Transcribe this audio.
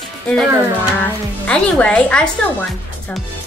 Inagomora. Anyway, I still won, so.